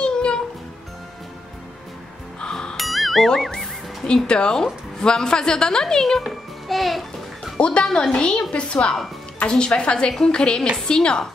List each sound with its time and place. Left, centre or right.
0.0 s music: centre
2.4 s music: centre
2.8 s music: centre
3.3 s speech: centre
4.1 s a woman's voice: centre
6.2 s music: centre
7.5 s a woman's voice: centre